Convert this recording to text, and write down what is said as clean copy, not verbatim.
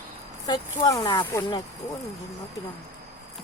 แต่ช่วงหน้าฝนน่ะ โอ้ย เห็นบ่พี่น้อง